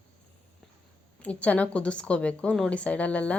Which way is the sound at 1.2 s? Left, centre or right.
Left.